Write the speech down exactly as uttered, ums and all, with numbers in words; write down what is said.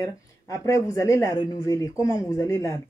Après, vous allez la renouveler. Comment vous allez la